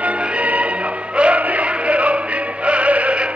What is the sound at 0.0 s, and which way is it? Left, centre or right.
Music, right.